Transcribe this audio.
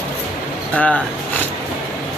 Ha.